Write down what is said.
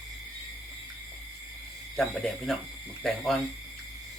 จำปลาแดกพี่น้องหมึกแดงอ่อน